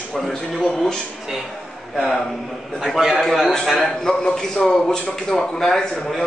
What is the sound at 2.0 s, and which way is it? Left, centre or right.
Speech, centre.